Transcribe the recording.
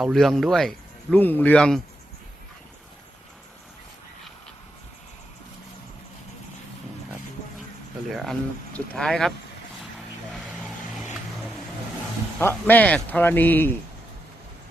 เรืองด้วย รุ่งเรือง ครับ ก็เหลืออันสุดท้ายครับ พระแม่ธรณี